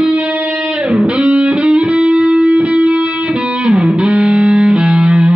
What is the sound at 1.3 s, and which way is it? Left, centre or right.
Music, right.